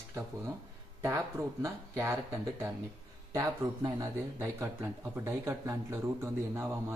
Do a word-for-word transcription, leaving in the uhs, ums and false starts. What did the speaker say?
வச்சுக்கிட்டா போதும். Tape ரூட்னா carrot and turnip. Tape ரூட்னா என்னது? Dicot plant. அப்போ டைகாட் பிளான்ட்ல ரூட் வந்து என்னவா?